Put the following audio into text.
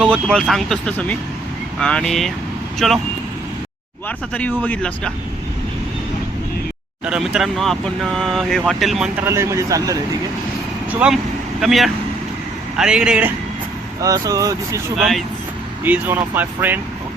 बघू, तुम्हाला सांगतोच तसं मी. आणि चलो, वारसाचा रिव्ह्यू बघितलास का? तर मित्रांनो, आपण हे हॉटेल मंत्रालयमध्ये चाललेलं आहे, ठीक आहे. शुभम, कमी. अरे, इकडे इकडे. So this is Shubham, is one of my friend.